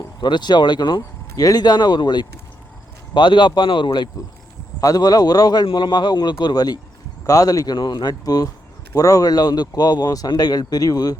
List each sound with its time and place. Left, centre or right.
0.2 s speech: left
1.5 s speech: left
4.8 s speech: left
6.4 s speech: left
7.3 s speech: left